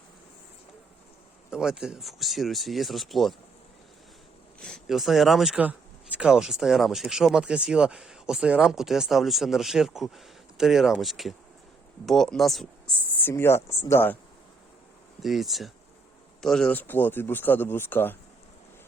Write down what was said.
Давайте фокусируйся, є розплод. І остання рамочка. Цікаво, що остання рамочка. Якщо матка з'їла останню рамку, то я ставлю ще на розширку три рамочки. Бо у нас сім'я. Да. Дивіться. Теж розплод від бруска до бруска.